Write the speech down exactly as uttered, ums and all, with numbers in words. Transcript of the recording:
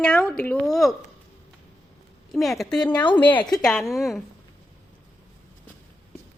เงาติลูก อีแม่ก็ตื่นเงาแม่คือกัน